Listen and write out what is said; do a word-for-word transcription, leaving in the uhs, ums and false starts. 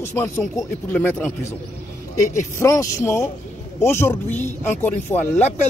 Ousmane Sonko et pour le mettre en prison. Et, et franchement, aujourd'hui, encore une fois, l'appel.